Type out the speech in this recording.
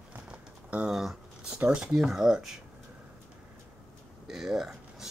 Starsky and Hutch. Yeah.